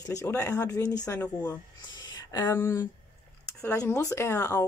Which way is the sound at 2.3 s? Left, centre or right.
Left.